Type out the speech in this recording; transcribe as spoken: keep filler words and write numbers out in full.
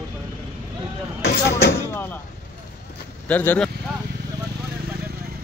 జరు జరుగు.